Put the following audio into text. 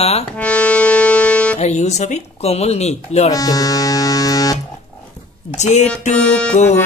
আর use হবে কোমল নি, lower অক্টেভে। যেটুকু।